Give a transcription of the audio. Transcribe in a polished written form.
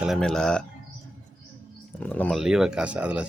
நிலைமையில் நம்ம லீவை காசு அதில்.